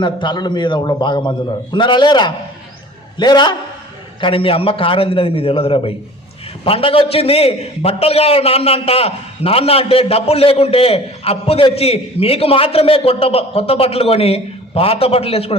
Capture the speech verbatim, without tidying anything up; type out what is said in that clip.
తలల మీద ఉన్న బాగా మంది ఉన్నారు. ఉన్నారా లేరా? లేరా? కానీ మీ అమ్మ కారం తినది మీ తెలియదురా భయ్. పండగ వచ్చింది, బట్టలు కావాలి నాన్న అంట. నాన్న అంటే డబ్బులు లేకుంటే అప్పు తెచ్చి మీకు మాత్రమే కొత్త కొత్త బట్టలు కొని పాత బట్టలు వేసుకుని.